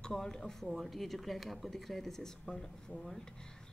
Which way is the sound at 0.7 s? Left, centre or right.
Centre.